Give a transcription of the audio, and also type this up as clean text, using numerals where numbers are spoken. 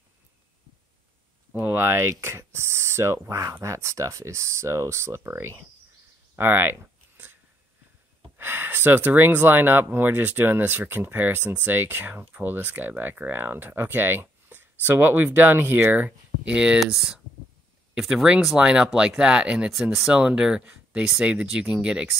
Like so. Wow, that stuff is so slippery. All right. So if the rings line up, and we're just doing this for comparison's sake, I'll pull this guy back around. Okay. So what we've done here is, if the rings line up like that and it's in the cylinder, they say that you can get